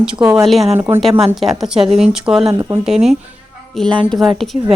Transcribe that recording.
అని అనుకుంటే, మన చేత చదివించుకోవాలనుకుంటేనే ఇలాంటి వాటికి.